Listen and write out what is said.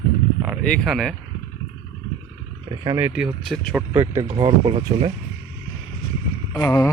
আর এখানে এখানে এটি হচ্ছে ছোট্ট একটা ঘর বলা চলে।